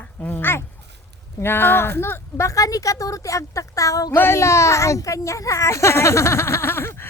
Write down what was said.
Ay. Nga. Oh, no, baka ni Katuro ti agtaktakaw Wala. Haan kanya na ajay.